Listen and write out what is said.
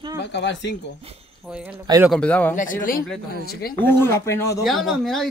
Va a acabar 5. Ahí lo completaba. ¿La chiclín? ¿El chiclín? Uy, apenas dos. Diablo, mira.